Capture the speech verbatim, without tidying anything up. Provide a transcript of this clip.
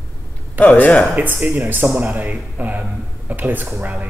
Oh, yeah. It's, it, you know, someone at a, um, a political rally.